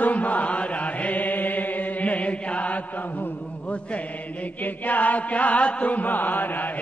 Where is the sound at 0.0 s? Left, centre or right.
Left.